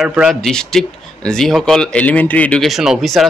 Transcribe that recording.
পৰা ডিষ্ট্ৰিক্ট যিসকল elementary education officer.